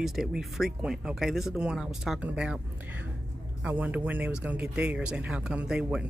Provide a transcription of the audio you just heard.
That we frequent. Okay, this is the one I was talking about. I wonder when they was gonna get theirs and how come they wasn't.